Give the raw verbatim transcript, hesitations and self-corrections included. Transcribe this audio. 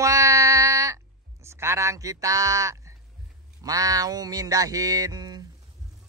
Sekarang kita mau mindahin.